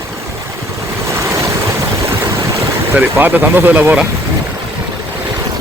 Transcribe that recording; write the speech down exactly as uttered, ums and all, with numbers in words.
சரி, பார்த்த சந்தோஷத்தில் போகிறேன்.